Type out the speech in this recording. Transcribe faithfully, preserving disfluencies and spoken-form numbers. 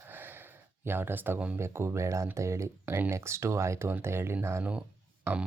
ಯಾವ ಡ್ರೆಸ್ ತೊಗೊಬೇಕು ಬೇಡ ಅಂತ ಹೇಳಿ. ಆ್ಯಂಡ್ ನೆಕ್ಸ್ಟು ಆಯಿತು ಅಂತ ಹೇಳಿ ನಾನು ಅಮ್ಮ.